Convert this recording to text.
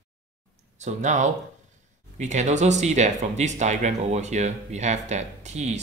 So now, we can also see that from this diagram over here, we have that T is